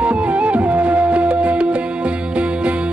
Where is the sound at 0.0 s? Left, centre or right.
Right.